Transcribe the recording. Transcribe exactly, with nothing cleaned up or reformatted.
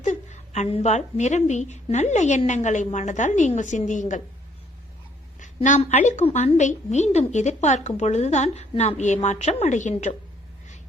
அன்பால் நிரம்பி நல்ல எண்ணங்களை மனதால் நீங்கள் சிந்தியுங்கள். நாம் அளிக்கும் அன்பை மீண்டும் எதிர்பார்க்கும் பொழுதுதான் நாம் ஏமாற்றம் அடைகின்றோம்.